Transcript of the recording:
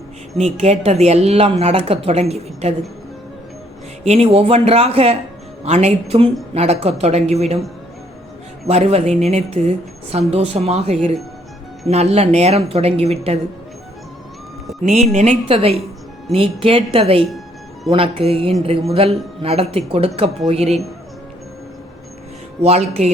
நீ கேட்டது எல்லாம் நடக்கத் தொடங்கிவிட்டது. இனி ஒவ்வொன்றாக அனைத்தும் நடக்கத் தொடங்கிவிடும். வருவதை நினைத்து சந்தோஷமாக இரு. நல்ல நேரம் தொடங்கிவிட்டது. நீ நினைத்ததை, நீ கேட்டதை உனக்கு இன்று முதல் நடத்தி கொடுக்கப் போகிறேன். வாழ்க்கையில்.